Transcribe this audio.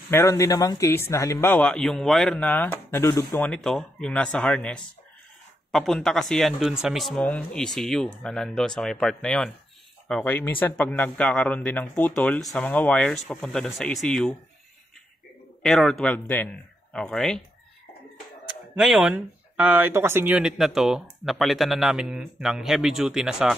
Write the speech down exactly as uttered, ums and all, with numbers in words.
Meron din namang case na halimbawa, yung wire na nadudugtungan nito, yung nasa harness, papunta kasi yan dun sa mismong E C U na nandun sa may part na yon. Okay, minsan pag nagkakaroon din ng putol sa mga wires papunta dun sa E C U, error twelve din. Okay? Ngayon, uh, ito kasing unit na to, napalitan na namin ng heavy duty na sa